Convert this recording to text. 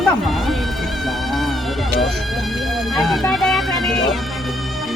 అమ్మా.